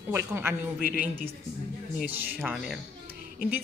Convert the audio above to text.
Welcome a new video in this new channel. In this